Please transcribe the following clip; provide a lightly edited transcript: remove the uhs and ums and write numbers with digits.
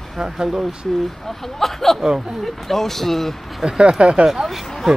한국시. 한국말로. 라오스.